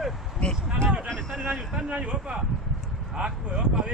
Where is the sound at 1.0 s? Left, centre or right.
Centre.